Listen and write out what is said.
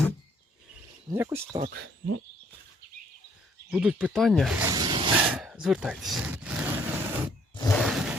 Якось так. Ну, будуть питання, звертайтеся.